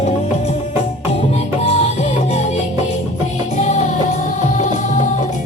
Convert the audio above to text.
உனக்காக தவிக்கின்றேனா.